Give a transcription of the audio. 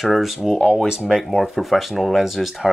Will always make more professional lenses.